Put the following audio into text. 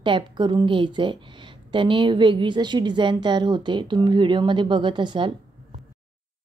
Tap करून घ्यायचं आहे. त्याने वेगळीच अशी डिझाईन तयार होते, तुम्ही व्हिडिओमध्ये बघत असाल.